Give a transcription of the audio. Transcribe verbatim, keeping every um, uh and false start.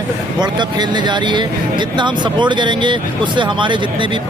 World cup खेलने जा रही है। जितना हम सपोर्ट करेंगे उससे हमारे जितने भी।